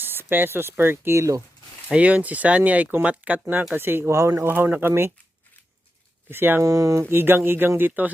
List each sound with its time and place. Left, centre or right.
0.0 s speech: right
1.9 s speech: centre; by 4.4 s right
4.4 s speech: right
6.3 s speech: right
6.6 s speech: right
7.0 s speech: right